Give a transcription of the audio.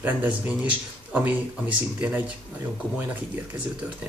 Rendezvény is, ami szintén egy nagyon komolynak ígérkező történet.